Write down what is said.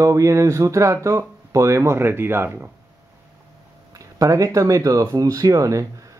Bien el sustrato, podemos retirarlo. Para que este método funcione,